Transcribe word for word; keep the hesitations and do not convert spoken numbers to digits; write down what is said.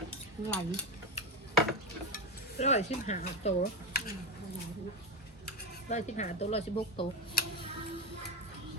ไหล ร้อยสิบห้าตัว ร้อยสิบห้าตัวร้อยสิบหกตัว